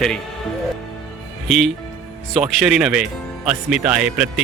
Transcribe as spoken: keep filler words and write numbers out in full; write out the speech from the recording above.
ही स्वाक्षरी नव्हे, अस्मिता आहे प्रत्येक.